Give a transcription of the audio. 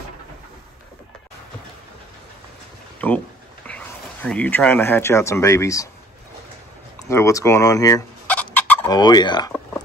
Oh, are you trying to hatch out some babies? Is that what's going on here? Oh yeah.